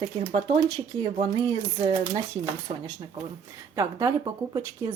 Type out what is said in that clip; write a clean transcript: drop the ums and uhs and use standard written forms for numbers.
Таких батончики, вони з насінням соняшниковим. Так, далі покупочки.